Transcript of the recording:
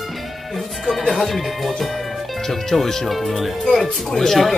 2日目で初めて包丁入る。めちゃくちゃ美味しいわ、このおでん。だから作りが。美味しい。